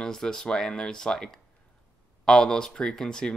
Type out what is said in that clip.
Is this way, and there's like all those preconceived